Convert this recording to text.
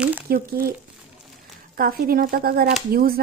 क्योंकि काफ़ी दिनों तक अगर आप यूज़